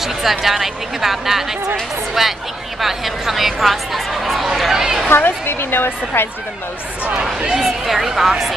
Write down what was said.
Shoots I've done, I think about that and I sort of sweat thinking about him coming across this when he's older. How has baby Noah surprised you the most? He's very bossy.